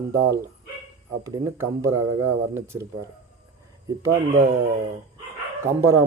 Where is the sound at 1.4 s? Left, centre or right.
Centre.